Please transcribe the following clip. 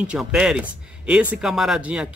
amperes, esse camaradinho aqui.